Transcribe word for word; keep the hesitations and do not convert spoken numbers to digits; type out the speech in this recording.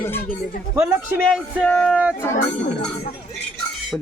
व लक्ष्मी यायचं.